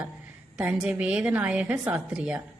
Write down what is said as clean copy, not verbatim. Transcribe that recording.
Thanjai Vedanayaka Sastriyar.